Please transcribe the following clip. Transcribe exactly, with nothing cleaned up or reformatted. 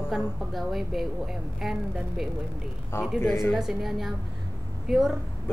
Bukan pegawai B U M N dan B U M D. Jadi Oke. udah jelas ini hanya pure.